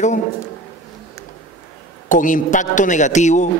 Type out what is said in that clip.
Con impacto negativo.